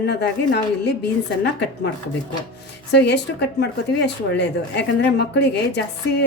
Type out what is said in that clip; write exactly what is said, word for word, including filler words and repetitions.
ಸಣ್ಣದಾಗಿ ನಾವು ಇಲ್ಲಿ ಬೀನ್ಸನ್ನು ಕಟ್ ಮಾಡ್ಕೋಬೇಕು. ಸೊ ಎಷ್ಟು ಕಟ್ ಮಾಡ್ಕೋತೀವಿ ಅಷ್ಟು ಒಳ್ಳೆಯದು. ಯಾಕಂದರೆ ಮಕ್ಕಳಿಗೆ ಜಾಸ್ತಿ.